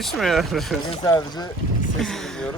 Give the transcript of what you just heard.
Konuşmuyoruz. Bugün sadece sesi dinliyoruz.